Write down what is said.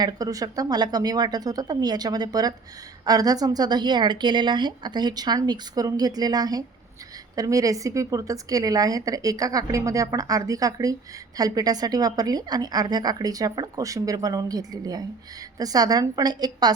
Add करू शकता. मला कमी वाटत होतं तर मी याच्यामध्ये परत अर्धा चमचा दही ॲड केलेला आहे. आता हे छान मिक्स करून घेतलेलं आहे. तर मी रेसिपी पुरतंच केलेलं आहे. तर एका काकडीमध्ये आपण अर्धी काकडी थालपीठासाठी वापरली आणि अर्ध्या काकडीची आपण कोशिंबीर बनवून घेतलेली आहे. तर साधारणपणे एक 5